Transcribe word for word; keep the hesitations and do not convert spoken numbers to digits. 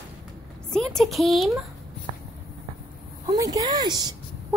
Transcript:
Santa came. Oh my gosh.